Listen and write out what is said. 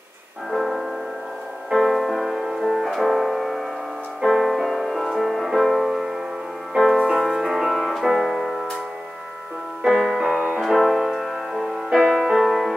(no speech)